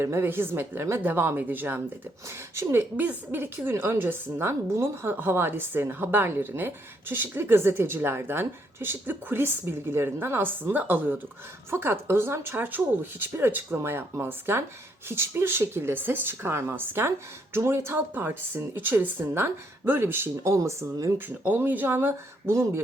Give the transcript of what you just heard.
Ve hizmetlerime devam edeceğim dedi. Şimdi biz bir iki gün öncesinden bunun havadislerini, haberlerini çeşitli gazetecilerden, çeşitli kulis bilgilerinden aslında alıyorduk. Fakat Özlem Çerçioğlu hiçbir açıklama yapmazken, hiçbir şekilde ses çıkarmazken Cumhuriyet Halk Partisi'nin içerisinden böyle bir şeyin olmasının mümkün olmayacağını, bunun bir